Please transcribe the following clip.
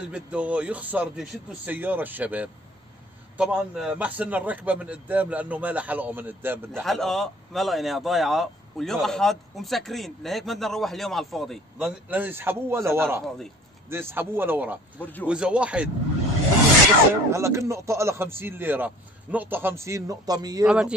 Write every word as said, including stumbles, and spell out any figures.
اللي بده يخسر بده يشدوا السيارة الشباب. طبعا ما حسنا الركبة من قدام لأنه ما لها حلقة من قدام، بدها حلقة ما لقيناها ضايعة، واليوم أحد ومسكرين، لهيك ما بدنا نروح اليوم على الفاضي. لأن يسحبوها لورا، بدي يسحبوها لورا. وإذا واحد خسر هلا كل نقطة لها خمسين ليرة، نقطة خمسين، نقطة مية.